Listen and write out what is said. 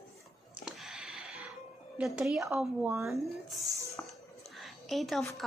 The Three of Wands, Eight of